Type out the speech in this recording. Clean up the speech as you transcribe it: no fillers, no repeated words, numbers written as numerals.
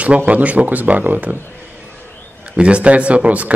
Шлоку, одну шлоку из Бхагавата, где ставится вопрос,